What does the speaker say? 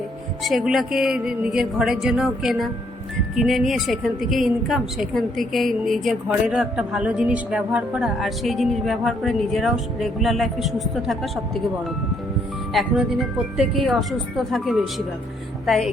সেগুলোকে নিজের ঘরের জন্যও কেনা, কিনে নিয়ে সেখান থেকে ইনকাম, সেখান থেকে নিজের ঘরেরও একটা ভালো জিনিস ব্যবহার করা, আর সেই জিনিস ব্যবহার করে নিজেরাও রেগুলার লাইফে সুস্থ থাকা সবথেকে বড় কথা। এখনও দিনে প্রত্যেকেই অসুস্থ থাকে বেশিরভাগ, তাই।